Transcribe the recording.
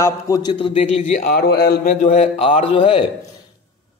आपको चित्र देख लीजिए, ROL में जो है R जो है।